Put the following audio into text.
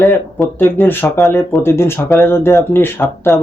প্রত্যেকদিন সকালে, প্রতিদিন সকালে যদি আপনি 7টা।